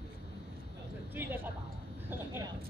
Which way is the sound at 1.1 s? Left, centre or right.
Centre.